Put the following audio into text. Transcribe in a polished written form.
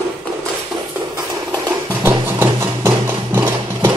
(no speech)